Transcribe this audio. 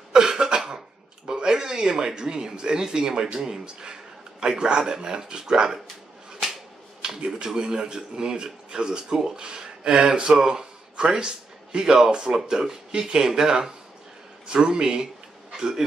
But everything in my dreams, anything in my dreams, I grab it, man. Just grab it. Give it to who needs it, because it's cool. And so Christ, he got all flipped out. He came down through me.